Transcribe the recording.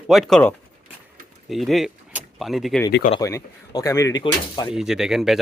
Wait করো, এই রে পানি দিকে রেডি করা হয়নি। ওকে, আমি রেডি করি পানি। এই যে দেখেন।